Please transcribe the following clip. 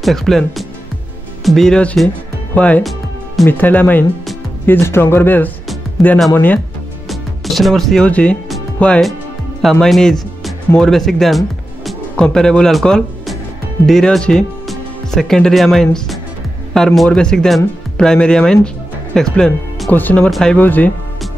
Explain. ବିରେ ଅଛି, why methylamine is stronger base than ammonia? Question number C ହେଉଛି, why amine is more basic than comparable alcohol? ଡିରେ ଅଛି, secondary amines are more basic than primary amines. Explain. Question number 5 ହେଉଛି।